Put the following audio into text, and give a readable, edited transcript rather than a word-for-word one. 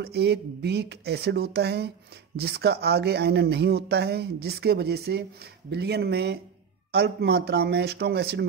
एक weak acid होता है जिसका आगे आयनन नहीं होता है, जिसके वजह से विलयन में अल्प मात्रा में स्ट्रॉन्ग एसिड।